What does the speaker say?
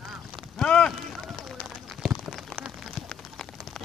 เดิน